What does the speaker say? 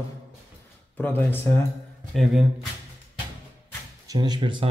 Burada isə evin geniş bir.